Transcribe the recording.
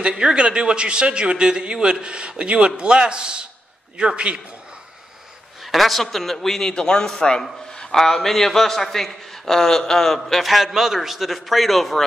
That you're going to do what you said you would do, that you would bless your people. And that's something that we need to learn from. Many of us, I think, have had mothers that have prayed over